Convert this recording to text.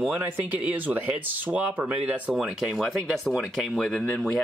I think it is, with a head swap, or maybe that's the one it came with. I think that's the one it came with, and then we have